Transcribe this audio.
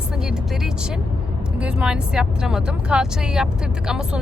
Girdikleri için göz muayenesi yaptıramadım. Kalçayı yaptırdık ama sonuç